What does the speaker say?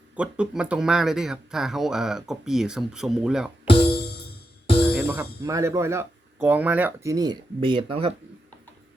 กดปุ๊บมันต้องมาเลยเด้ครับ ถ้าเฮาก๊อปปี้สมบูรณ์แล้ว เห็นไหมครับ มาเรียบร้อยแล้วกลองมาแล้วทีนี้เบสนะครับ